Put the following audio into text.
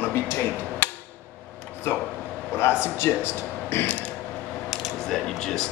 To be tainted. So, what I suggest is that you just